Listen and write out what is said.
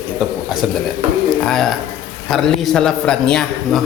Ito po, sandali. Harley Salafrania, no?